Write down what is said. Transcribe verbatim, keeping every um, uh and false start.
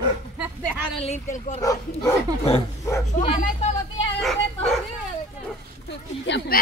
Dejaron limpio el corral. Ojalá todos los días de retos.